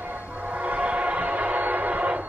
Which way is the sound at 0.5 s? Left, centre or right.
Right.